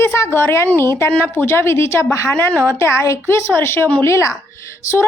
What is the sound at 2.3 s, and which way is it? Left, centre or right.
Speech, left.